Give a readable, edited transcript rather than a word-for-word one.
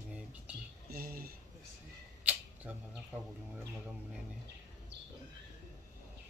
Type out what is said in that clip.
Nayebi te. Nzambe aza fa bolingo, Nzambe aza monene.